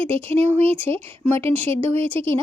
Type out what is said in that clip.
দেখে নেওয়া হয়েছে মাটন সেদ্ধ হয়েছে কিনা।